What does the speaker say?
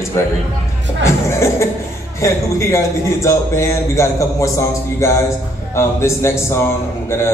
It's Gregory. And we are the Adult Band. We got a couple more songs for you guys. This next song, I'm gonna